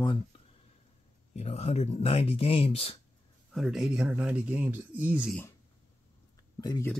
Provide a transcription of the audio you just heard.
Won, 190 games, 180, 190 games, easy. Maybe get